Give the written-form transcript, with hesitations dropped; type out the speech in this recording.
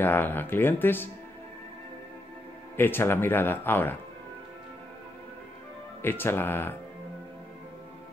A clientes. Echa la mirada ahora. Echa la.